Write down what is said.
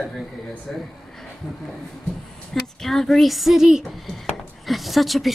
Drink, I guess, eh? That's Calgary City. That's such a beautiful.